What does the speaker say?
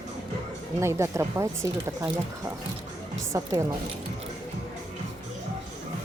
Вона йде трапецією, така як сатином.